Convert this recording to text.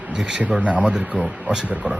যে সে কারণে আমাদেরকেও অস্বীকার করা।